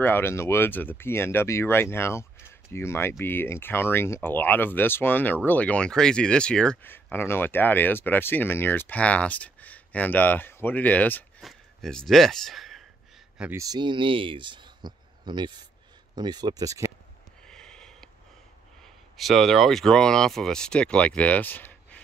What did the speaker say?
Out in the woods of the PNW right now, you might be encountering a lot of this one. They're really going crazy this year. I don't know what that is, but I've seen them in years past. And what it is, is this. Have you seen these? Let me flip this camera. So they're always growing off of a stick like this.